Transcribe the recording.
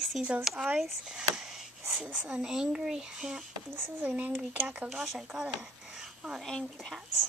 See those eyes? This is an angry gecko. Gosh, I've got a lot of angry pets.